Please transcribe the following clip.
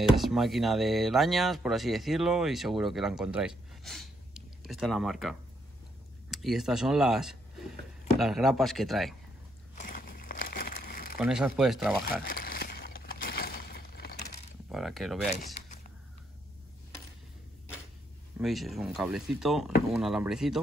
Es máquina de lañas, por así decirlo, y seguro que la encontráis. Esta es la marca. Y estas son las grapas que trae. Con esas puedes trabajar. Para que lo veáis. ¿Veis? Es un cablecito, un alambrecito.